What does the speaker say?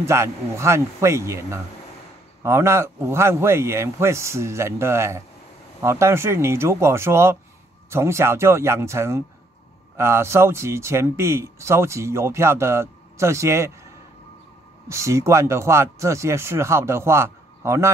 染武汉肺炎呐。哦，那武汉肺炎会死人的哎。哦，但是你如果说从小就养成收集钱币、收集邮票的这些习惯的话，这些嗜好的话，哦，那。